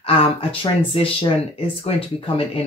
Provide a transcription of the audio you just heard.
A transition is going to be coming in.